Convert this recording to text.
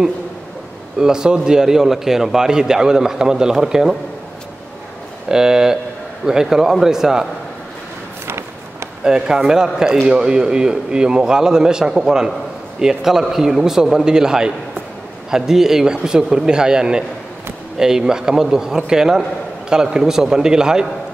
Lasoo diyaariyo oo la keeno baarihii dacwada maxkamadda la hor keeno. Waxay kaloo amraysaa kaamiraadka iyo muuqaalada meeshaan ku qoran iyo qalabkii lagu soo bandhigi lahay, haddii ay wax ku soo kordhihayaanne ay maxkamaddu hor keenaan qalabkii lagu soo bandhigi lahay.